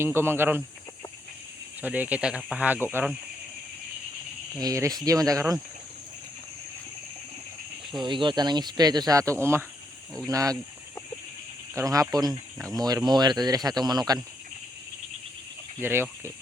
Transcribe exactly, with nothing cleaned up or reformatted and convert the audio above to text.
Domingo man karon. So di kita kapahago karon. Kay rest day man ta karon. So igo ta nang espiritu sa atong uma ug nag karong hapon nagmower-mower ta dire sa atong manukan. Dire oh, kay.